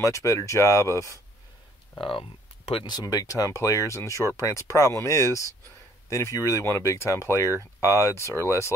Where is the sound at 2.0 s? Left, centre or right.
Left.